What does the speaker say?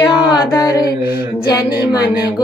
आदर जनि मन।